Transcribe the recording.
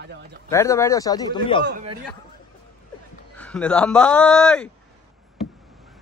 बैठ जाओ बैठ जाओ शाहजी, तुम भी आओ। निजाम भाई।